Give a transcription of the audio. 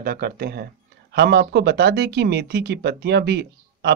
करते हैं। हम आपको बता दें कि मेथी की पत्तियां भी।